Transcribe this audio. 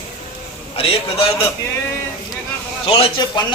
अरे 1010, 1650.